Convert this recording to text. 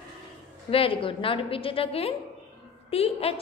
Very good. Now repeat it again.